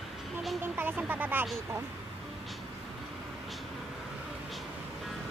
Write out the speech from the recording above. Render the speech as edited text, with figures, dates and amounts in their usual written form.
Meron din pala siyang pababa dito.